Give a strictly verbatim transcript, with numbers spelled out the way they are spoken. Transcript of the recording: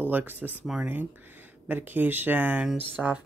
Looks this morning. Medication, soft.